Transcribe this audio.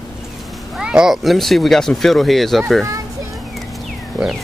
Oh, let me see if we got some fiddleheads up here. Well.